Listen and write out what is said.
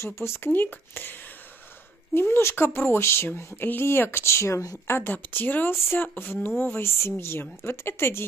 Выпускник немножко проще, легче адаптировался в новой семье. Вот это.